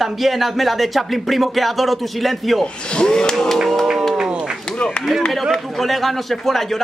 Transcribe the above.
También hazme la de Chaplin, primo, que adoro tu silencio. Espero que tu colega no se fuera a llorar.